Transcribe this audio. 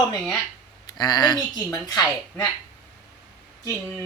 มอย่างเงี้ย ไม่มีกลิ่นเหมือนไข่เนี่ย กลิ่น